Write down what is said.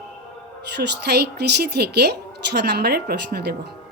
সুস্থায়ী কৃষি থেকে 6 নম্বরের প্রশ্ন দেব।